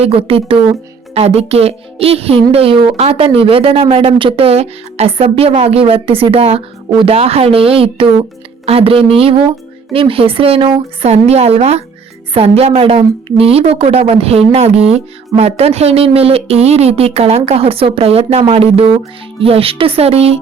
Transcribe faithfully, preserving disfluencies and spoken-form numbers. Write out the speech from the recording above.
ಗೊತ್ತಿತ್ತು. ಅದಕ್ಕೆ ಈ ಹಿಂದೆಯೂ ಆತ ನಿವೇದನಾ ಮೇಡಮ್ ಜೊತೆ ಅಸಭ್ಯವಾಗಿ ವರ್ತಿಸಿದ ಉದಾಹರಣೆಯೇ ಇತ್ತು. ಆದ್ರೆ ನೀವು, ನಿಮ್ ಹೆಸರೇನು? ಸಂಧ್ಯಾ ಅಲ್ವಾ? ಸಂಧ್ಯಾ ಮೇಡಮ್, ನೀವು ಕೂಡ ಒಂದ್ ಹೆಣ್ಣಾಗಿ ಮತ್ತೊಂದು ಹೆಣ್ಣಿನ ಮೇಲೆ ಈ ರೀತಿ ಕಳಂಕ ಹೊರಿಸೋ ಪ್ರಯತ್ನ ಮಾಡಿದ್ದು ಎಷ್ಟು ಸರಿ?